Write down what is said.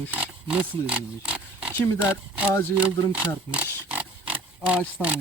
Nasıl ezilmiş? Kimi der ağaca yıldırım çarpmış. Ağaçtan.